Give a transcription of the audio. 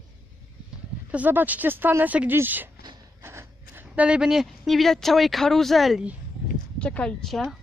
To zobaczcie, stanę sobie gdzieś dalej, bo nie widać całej karuzeli. Czekajcie.